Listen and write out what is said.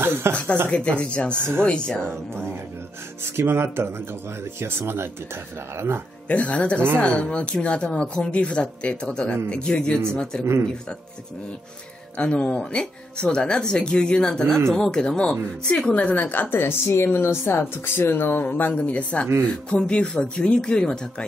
片付けてるじゃん。すごいじゃん。とにかく、隙間があったらなんかお金で気が済まないっていうタイプだからな。いや、だからあなたがさ、もう君の頭はコンビーフだってってことがあって、ぎゅうぎゅう詰まってるコンビーフだって時に、あのね、そうだな、私はぎゅうぎゅうなんだなと思うけども、ついこの間なんかあったじゃん、CM のさ、特集の番組でさ、コンビーフは牛肉よりも高い。